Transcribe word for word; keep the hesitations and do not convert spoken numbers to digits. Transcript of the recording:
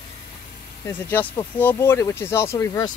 There's adjustable floorboard, which is also reversible.